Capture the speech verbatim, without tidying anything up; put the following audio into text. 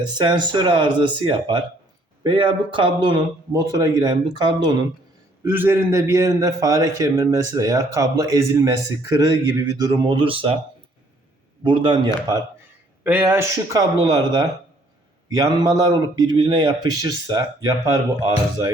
Sensör arızası yapar. Veya bu kablonun, motora giren bu kablonun üzerinde bir yerinde fare kemirmesi veya kablo ezilmesi, kırığı gibi bir durum olursa buradan yapar. Veya şu kablolarda yanmalar olup birbirine yapışırsa yapar bu arızayı.